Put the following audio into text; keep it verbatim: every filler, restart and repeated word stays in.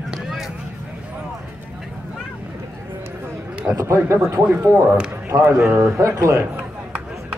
At the plate, number twenty-four, Tyler Hecklin.